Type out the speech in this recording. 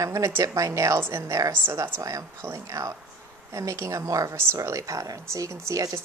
I'm going to dip my nails in there, so that's why I'm pulling out and making a more of a swirly pattern. So you can see I just